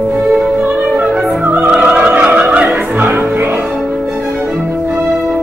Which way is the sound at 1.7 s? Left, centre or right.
Centre.